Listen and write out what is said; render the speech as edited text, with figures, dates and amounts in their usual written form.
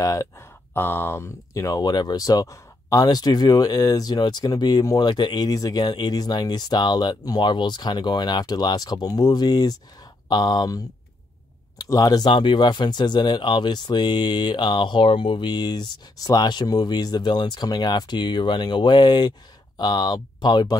At, you know, whatever. So honest review is, you know, it's going to be more like the 80s again, 80s, 90s style that Marvel's kind of going after the last couple movies. A lot of zombie references in it, obviously, horror movies, slasher movies, the villains coming after you, you're running away, probably a bunch